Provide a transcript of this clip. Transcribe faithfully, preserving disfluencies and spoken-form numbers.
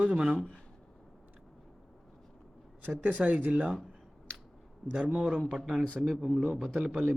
ఈరోజు మనం సత్యసాయి జిల్లా ధర్మవరం పట్టణానికి సమీపంలో బత్తలపల్లి.